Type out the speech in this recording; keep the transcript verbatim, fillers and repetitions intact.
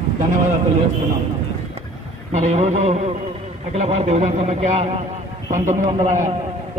ధన్యవాదాలు తెలియజేస్తున్నాం. మరి ఈరోజు అఖిల భారత యువజన సమాఖ్య పంతొమ్మిది వందల.